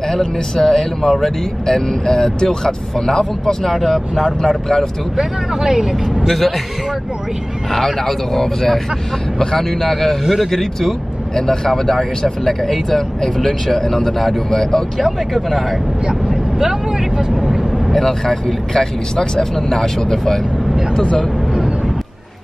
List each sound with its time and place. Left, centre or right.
0.1 s speech: centre
4.2 s speech: centre
5.1 s speech: right
6.2 s speech: centre
7.7 s speech: centre
10.2 s speech: centre
10.5 s speech: centre
15.0 s speech: centre
16.1 s speech: centre
17.9 s speech: centre
21.0 s speech: left